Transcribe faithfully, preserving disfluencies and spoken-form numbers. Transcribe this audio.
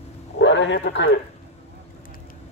What a hypocrite.